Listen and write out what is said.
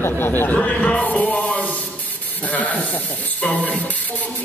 Greenbelt Boys has spoken.